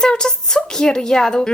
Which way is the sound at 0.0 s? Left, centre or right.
Centre.